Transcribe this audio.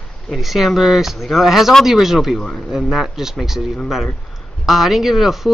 Andy Samberg, Stanley Go. It has all the original people in it, and that just makes it even better. I didn't give it a full